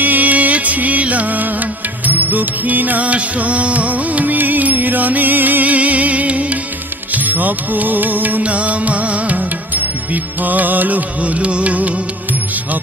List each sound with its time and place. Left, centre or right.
0.0 s music: right
8.4 s music: right